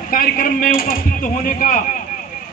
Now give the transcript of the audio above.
कार्यक्रम में उपस्थित होने का।